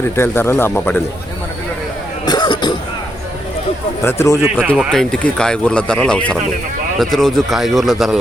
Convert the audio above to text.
Retail ధరలు అమ్మబడును. ప్రతిరోజు ప్రతి ఒక్క ఇంటికి కాయగూరల ధరలు అవసరము. ప్రతిరోజు కాయగూరల ధరలు.